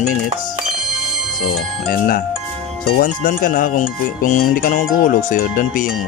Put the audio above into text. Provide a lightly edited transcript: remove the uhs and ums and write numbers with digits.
Minutes. So, ayan na. So, once done ka na, kung hindi ka na maghuhulog, so done paying mo.